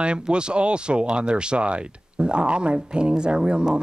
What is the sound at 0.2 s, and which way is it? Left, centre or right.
A woman's voice, right.